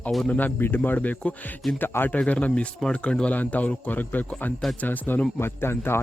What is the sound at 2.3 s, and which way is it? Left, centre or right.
Speech, left.